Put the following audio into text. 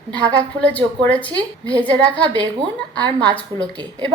ঢাকা খুলে যোগ করেছি ভেজে রাখা বেগুন আর মাছগুলোকে। এবার